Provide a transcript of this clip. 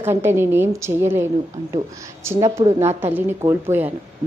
కంటే నేనేం చెయ్యలేను అంటూ చిన్నప్పుడు నా తల్లిని కోల్పోయాను.